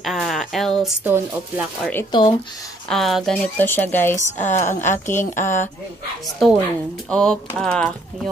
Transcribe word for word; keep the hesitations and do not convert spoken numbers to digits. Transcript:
Uh, L stone of luck or itong uh, ganito siya guys, uh, ang aking uh, stone of uh, yung